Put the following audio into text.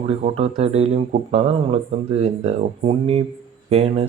இப்படி கொட்டகத்தை டெய்லியும் கூட்டினா தான் நம்மளுக்கு வந்து இந்த உண்ணி, பேன்.